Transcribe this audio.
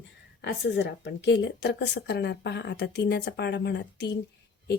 असं जर आपण केलं तर कसं करणार पहा. आता तीनाचा पाढा म्हणा, 3 1.